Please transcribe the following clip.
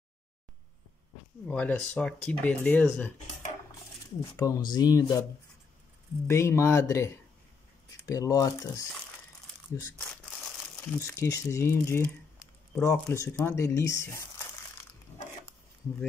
Olha só que beleza o pãozinho da Bem Madre de Pelotas e os quichezinhos de brócolis. Isso aqui é uma delícia. Vamos ver.